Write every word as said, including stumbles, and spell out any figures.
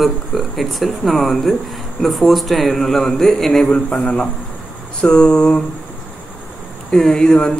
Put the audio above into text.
It self நம்ம வந்து இந்த ஃபோர்ஸ் டெர்மினலை வந்து எனேபிள் பண்ணலாம். ஸோ இது வந்து.